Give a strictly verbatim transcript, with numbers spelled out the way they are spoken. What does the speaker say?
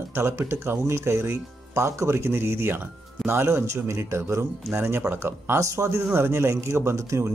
തളപ്പിട്ട് കവുങ്ങിൽ കയറി പാക്ക് പറിക്കുന്ന രീതിയാണ്. നാലോ അഞ്ചോ മിനിറ്റ് വെറും നനഞ്ഞ പടക്കം. ആസ്വാദ്യത നിറഞ്ഞ ലൈംഗിക ബന്ധത്തിന്.